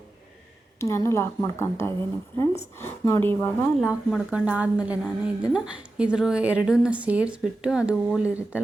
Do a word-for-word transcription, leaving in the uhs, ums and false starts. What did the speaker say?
ನಾನು ಲಾಕ್ ಮಾಡ್ಕೊತಾ ಇದ್ದೀನಿ ಫ್ರೆಂಡ್ಸ್. ನೋಡಿ, ಇವಾಗ ಲಾಕ್ ಮಾಡ್ಕೊಂಡು ಆದಮೇಲೆ ನಾನು ಇದನ್ನು ಇದ್ರ ಎರಡನ್ನೂ ಸೇರಿಸ್ಬಿಟ್ಟು ಅದು ಹೋಲ್ ಇರುತ್ತಲ್ಲ.